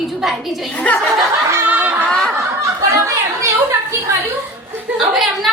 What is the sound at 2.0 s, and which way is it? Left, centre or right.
Snicker, centre.